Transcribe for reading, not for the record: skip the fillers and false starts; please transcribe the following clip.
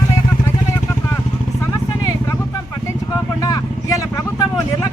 ప్రజల యొక్క సమస్యని ప్రభుత్వం పట్టించుకోకుండా ఇలా ప్రభుత్వము నిర్లక్ష్యం.